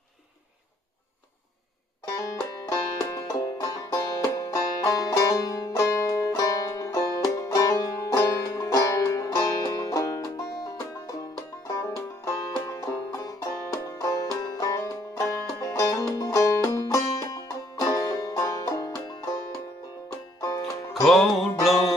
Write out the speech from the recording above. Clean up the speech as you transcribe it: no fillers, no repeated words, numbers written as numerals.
Cold blow.